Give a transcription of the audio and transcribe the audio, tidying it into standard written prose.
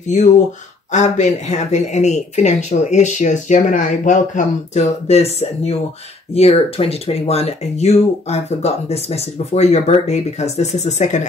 You have been having any financial issues, Gemini, welcome to this new year 2021. And you have gotten this message before your birthday because this is the second